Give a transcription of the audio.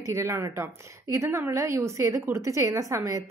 മെറ്റീരിയലാണ് കേട്ടോ. ഇത് നമ്മൾ യൂസ് ചെയ്ത് കുർത്തി ചെയ്യുന്ന സമയത്ത്.